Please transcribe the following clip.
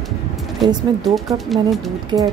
फिर इसमें 2 कप मैंने दूध के ऐड।